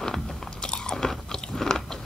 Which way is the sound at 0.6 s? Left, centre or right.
Left.